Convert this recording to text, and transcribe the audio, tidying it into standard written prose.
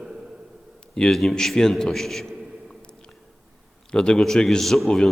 Jest nim świętość. Dlatego człowiek jest zobowiązany.